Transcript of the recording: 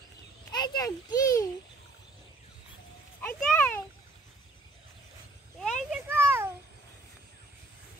এটা কি? এটা।